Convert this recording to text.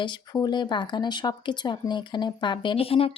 ফুলে বাগানে সবকিছু আপনি এখানে পাবেন। এখানে একটা।